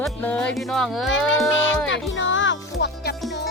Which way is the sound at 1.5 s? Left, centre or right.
Left.